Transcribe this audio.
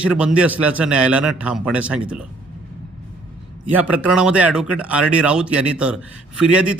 बंदी असल्याचं न्यायालयानं ठामपणे सांगितलं. या प्रकरणामध्ये advocate RD Raut यांनी तर फिर्यादी.